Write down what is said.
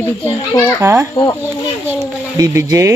Po. Ha? Po. BBJ?